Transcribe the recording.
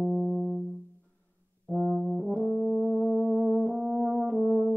(no speech)